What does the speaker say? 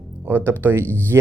Тобто є.